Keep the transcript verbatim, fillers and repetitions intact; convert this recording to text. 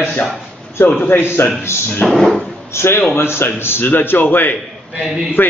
小，所以我就可以省时，所以我们省时的就会费。